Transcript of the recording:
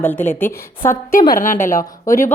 അമ്പലത്തിലെത്തി. സത്യം പറഞ്ഞാണ്ടല്ലോ,